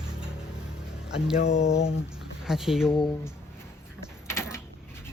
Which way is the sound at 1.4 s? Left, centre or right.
Centre.